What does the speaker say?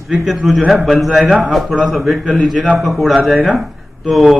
Trick के through जो है बन जाएगा। आप थोड़ा सा वेट कर लीजिएगा, आपका कोड आ जाएगा। तो।